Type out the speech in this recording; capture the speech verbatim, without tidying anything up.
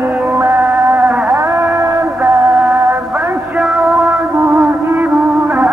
ما هذا بشرا إن.